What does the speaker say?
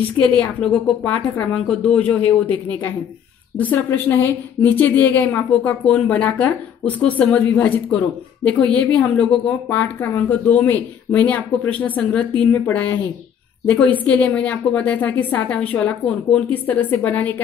जिसके लिए आप लोगों को पाठ क्रमांक 2 जो है वो देखने का है। दूसरा प्रश्न है, नीचे दिए गए मापों का कोण बनाकर उसको समद्विभाजित करो। देखो ये भी हम लोगों को पाठ क्रमांक 2 में मैंने आपको प्रश्न संग्रह 3 में पढ़ाया है। देखो इसके लिए मैंने आपको बताया था कि 60 अंश वाला कोण किस तरह से बनाने का।